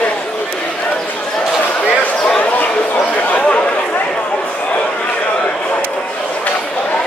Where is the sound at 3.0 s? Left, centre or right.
Left.